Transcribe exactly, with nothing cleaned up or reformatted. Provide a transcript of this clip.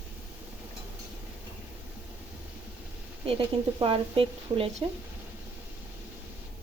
এটা কিন্তু পারফেক্ট ফুলেছে।